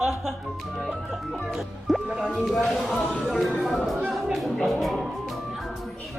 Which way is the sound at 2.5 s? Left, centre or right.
Centre.